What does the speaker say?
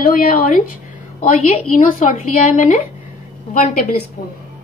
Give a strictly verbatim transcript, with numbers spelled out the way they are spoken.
Yellow या orange, और ये इनो सॉल्ट लिया है मैंने one table spoon.